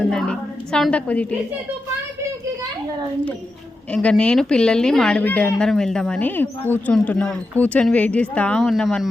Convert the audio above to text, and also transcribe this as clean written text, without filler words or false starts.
ఉందండి. సౌండ్ తక్కువ జిటి. ఇంకా నేను పిల్లల్ని మాడబిడ్డ అందరం వెళ్దామని కూర్చుంటున్నాం, కూర్చొని వెయిట్ చేస్తూ ఉన్నాం అనమాట.